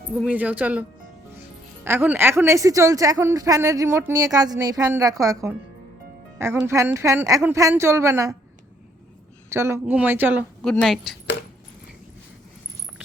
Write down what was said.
ঘুমিয়ে যাও, চলো। এখন এখন এসি চলছে, এখন ফ্যানের রিমোট নিয়ে কাজ নেই, ফ্যান রাখো এখন। এখন ফ্যান ফ্যান এখন ফ্যান চলবে না। চলো ঘুমাই, চলো, গুড নাইট।